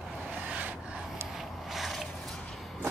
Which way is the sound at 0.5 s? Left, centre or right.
Right.